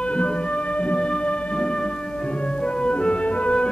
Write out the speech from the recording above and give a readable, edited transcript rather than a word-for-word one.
(no speech)